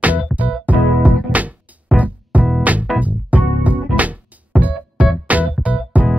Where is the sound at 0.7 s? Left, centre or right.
Right.